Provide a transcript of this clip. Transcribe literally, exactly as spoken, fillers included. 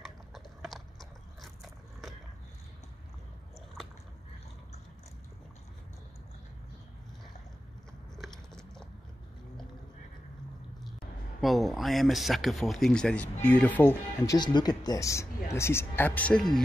Well, I am a sucker for things that is beautiful, and just look at this. This is absolutely